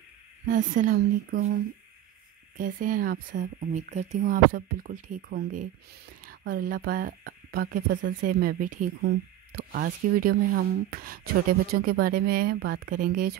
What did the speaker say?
अस्सलाम वालेकुम, कैसे हैं आप सब? उम्मीद करती हूँ आप सब बिल्कुल ठीक होंगे और अल्लाह पाक के फ़ज़ल से मैं भी ठीक हूँ। तो आज की वीडियो में हम छोटे बच्चों के बारे में बात करेंगे।